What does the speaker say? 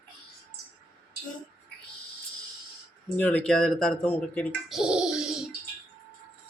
കുഞ്ഞു കളിക്കാതെ എടുത്ത് അടുത്ത് മുറിക്കടി.